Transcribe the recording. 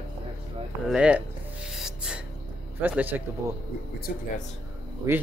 Left. First, let's check the ball. We took left. We